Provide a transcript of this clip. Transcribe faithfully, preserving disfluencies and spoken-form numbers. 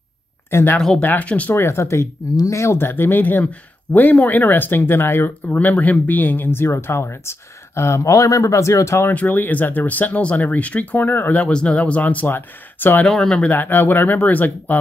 And that whole Bastion story, I thought they nailed that. They made him way more interesting than I remember him being in Zero Tolerance. Um, all I remember about Zero Tolerance really is that there were Sentinels on every street corner, or that was, no, that was Onslaught. So I don't remember that. Uh, what I remember is like uh,